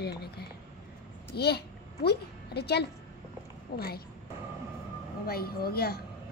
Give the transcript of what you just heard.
जाने का है ये। उई, अरे चल। ओ भाई, ओ भाई, हो गया।